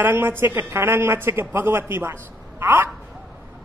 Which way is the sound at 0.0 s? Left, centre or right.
Right.